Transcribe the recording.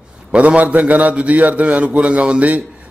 ప్రథమార్థం కన్నా ద్వితీయార్థమే అనుకూలంగా ఉంది.